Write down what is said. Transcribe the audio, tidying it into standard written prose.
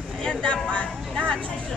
Kaya dapat lahat susunod.